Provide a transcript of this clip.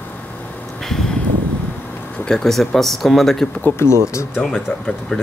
Qualquer coisa você passa os comandos aqui pro copiloto. Então, mas tá perdendo.